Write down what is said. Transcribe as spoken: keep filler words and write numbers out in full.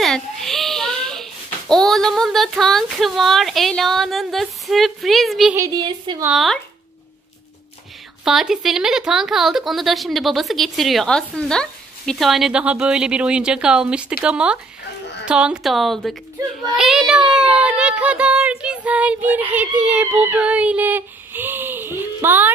Oğlumun da tankı var. Ela'nın da sürpriz bir hediyesi var. Fatih Selim'e de tank aldık. Onu da şimdi babası getiriyor. Aslında bir tane daha böyle bir oyuncak almıştık ama tank da aldık. Ela, ne kadar güzel bir hediye bu böyle. Bar.